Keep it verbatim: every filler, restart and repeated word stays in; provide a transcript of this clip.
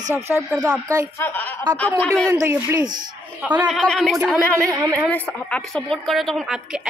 Subscribe कर दो, आपका ही आपका मोटिवेशन चाहिए प्लीज। हमें आपका हमें हमें हमें हमें हमें आप सपोर्ट करो तो हम आपके।